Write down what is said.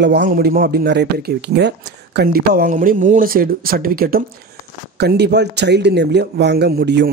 வாங்க முடியுமா அப்படின்னு நிறைய பேர் கேட்கீங்க. கண்டிப்பாக வாங்க முடியும். 3 சர்டிஃபிகேட்டும் கண்டிப்பாக சைல்டு நேம்லேயே வாங்க முடியும்.